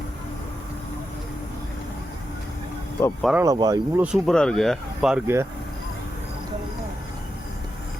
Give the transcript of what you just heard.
இப்போ பரவாயில்லப்பா, இவ்வளோ சூப்பராக இருக்கு பார்க்கு.